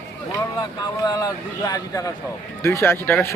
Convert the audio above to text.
মরলা কালো এলাচ 280 টাকা সব। 280 টাকা।